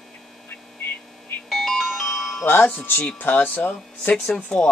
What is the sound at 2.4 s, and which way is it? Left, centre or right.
Speech, left.